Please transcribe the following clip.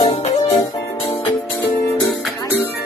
(no speech)